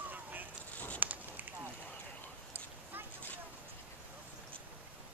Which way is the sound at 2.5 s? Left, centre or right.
Right.